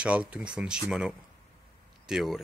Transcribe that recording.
Schaltung von Shimano Deore.